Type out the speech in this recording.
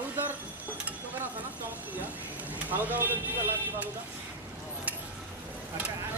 ফালুদার দোকান আছে না, চমৎকার ফালুদা, ওদের কি লাচ্ছি ফালুদা।